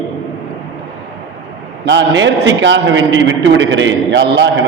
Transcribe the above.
நான் நேர்த்திக்காக வேண்டி விட்டு விடுகிறேன். யா அல்லாஹ்,